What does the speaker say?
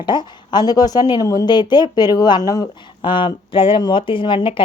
అందుకోసం నేను ముందైతే పెరుగు అన్నం ప్రెజర్ మూత తీసిన వెంటనే.